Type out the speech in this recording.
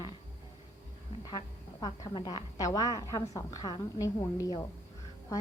ถักควักธรรมดา แต่ว่าทำ2ครั้งในห่วงเดียว เพราะ